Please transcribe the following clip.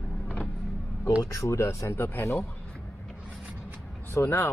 Go through the center panel. So now